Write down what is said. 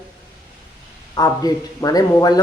Update, মানে mobile.